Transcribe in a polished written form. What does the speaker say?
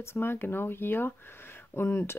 Jetzt mal genau hier. Und